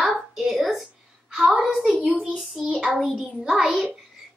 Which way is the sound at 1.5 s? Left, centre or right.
Centre.